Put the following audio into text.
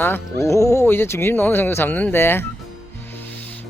오, 이제 중심 어느 정도 잡는데.